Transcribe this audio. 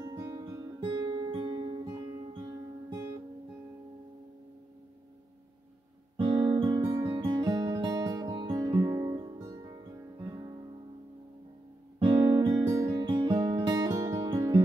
(no speech)